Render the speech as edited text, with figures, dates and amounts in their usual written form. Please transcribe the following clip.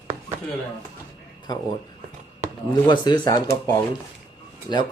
คืออะไร ข้าวโอ๊ต นึกว่าซื้อ3กระป๋อง แล้ว